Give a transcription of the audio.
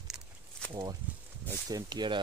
Ôi, ở trên kia là.